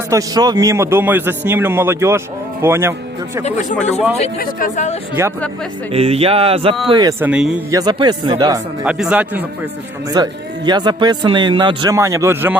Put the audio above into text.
Просто йшов мимо, думаю, заснімлю молодежь, поняв. Ти взагалі колись малював? Ви ж казали, що записані. Я записаний, да. Записаний. Обязательно. Записуєш там. Я записаний на отжимання, буду отжимати.